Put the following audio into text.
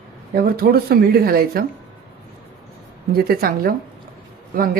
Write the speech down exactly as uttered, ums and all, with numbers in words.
यावर थोडंसं मीठ घालायचं, म्हणजे ते चांगलं वांग्या.